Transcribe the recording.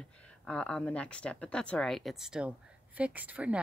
on the next step, but that's all right. It's still fixed for now.